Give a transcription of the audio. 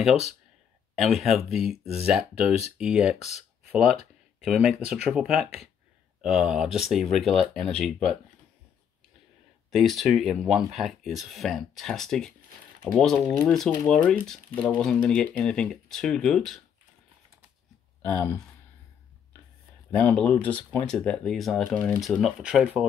Else. And we have the Zapdos EX Full Art. Can we make this a triple pack? Just the regular energy, but these two in one pack is fantastic. I was a little worried that I wasn't going to get anything too good. Now I'm a little disappointed that these are going into the not for trade folder.